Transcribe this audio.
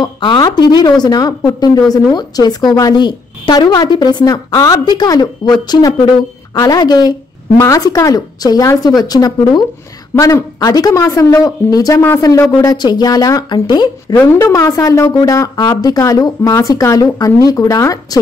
ఆ తిథి రోజున పుట్టినరోజును చేసుకోవాలి. తరువాతి ప్రశ్న, ఆబ్దికాలు వచ్చినప్పుడు అలాగే మాసికాలు చేయాల్సి వచ్చినప్పుడు మనం అధిక మాసంలో నిజ మాసంలో కూడా చెయ్యాలా అంటే 2 మాసాల్లో కూడా ఆబ్దికాలు మాసికాలు అన్నీ కూడా.